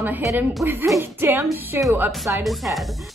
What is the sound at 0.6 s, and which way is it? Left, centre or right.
Speech, centre.